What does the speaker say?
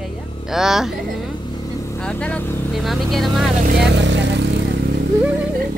Ah. Ahorita mi mami quiere más a los tiernos que a las chinas.